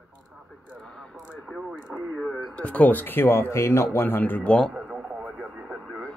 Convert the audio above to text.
Of course, QRP, not 100 watt.